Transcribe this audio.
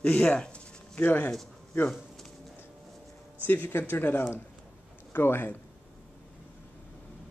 Yeah, go ahead. Go. See if you can turn that on. Go ahead.